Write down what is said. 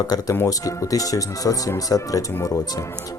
Артемовський у 1873 році.